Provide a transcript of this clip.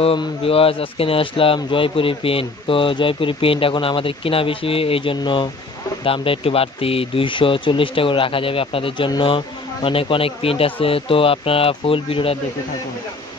Viewers, আজকে নিয়ে আসলাম Jaipuri print. তো জয়পুরি প্রিন্ট এখন আমাদের কিনা বেশি, এই জন্য দামটা একটু বাড়তি, 240 টাকা করে রাখা যাবে আপনাদের জন্য। অনেক অনেক প্রিন্ট আছে, তো আপনারা ফুল ভিডিওটা দেখতে থাকুন।